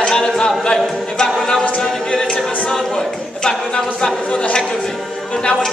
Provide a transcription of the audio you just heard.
I had it my way. And back when I was trying to get a tip at Subway. And back when I was rapping for the heck of it. But now.